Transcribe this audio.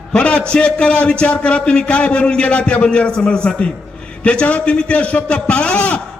थोडा चेक करा, विचार करा, तुम्ही काय बोलून गेला त्या बंजारा समाजासाठी. त्याच्यावर तुम्ही ते शब्द पाळावा.